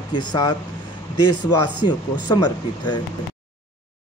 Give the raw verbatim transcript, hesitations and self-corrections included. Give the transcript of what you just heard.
के साथ देशवासियों को समर्पित है।